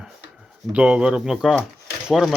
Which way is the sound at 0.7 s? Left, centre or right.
Centre.